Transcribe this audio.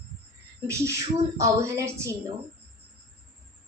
ভীষণ অবহেলার চিহ্ন।